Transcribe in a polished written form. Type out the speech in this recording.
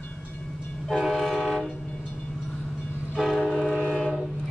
(no speech)